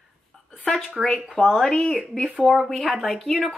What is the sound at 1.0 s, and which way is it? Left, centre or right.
Speech, centre.